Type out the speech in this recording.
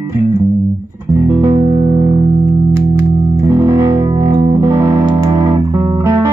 (no speech)